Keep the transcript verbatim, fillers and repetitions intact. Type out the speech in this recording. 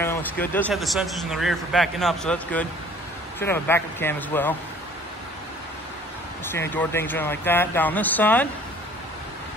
Everything looks good. Does have the sensors in the rear for backing up, so that's good. Should have a backup cam as well. See any door dings or anything like that. Down this side.